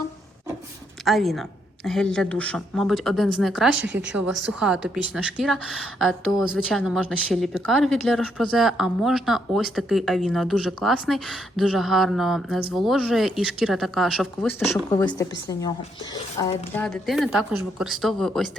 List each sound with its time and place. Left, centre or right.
1.0 s speech: centre
3.8 s speech: right
4.6 s speech: centre
16.7 s speech: centre